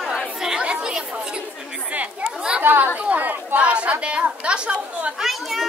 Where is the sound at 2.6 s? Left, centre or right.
Right.